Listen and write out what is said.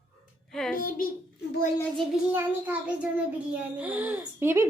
হ্যাঁ। বেবি বললো যে বিরিয়ানি খাবে জন্য বিরিয়ানি বানিয়েছি। বেবি।